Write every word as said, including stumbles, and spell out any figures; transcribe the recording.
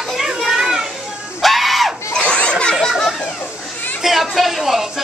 Ah! Okay, I'll tell you what, I'll tell